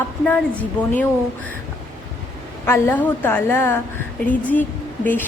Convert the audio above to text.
আপনার জীবনেও আল্লাহ তাআলা রিজিক বেশি।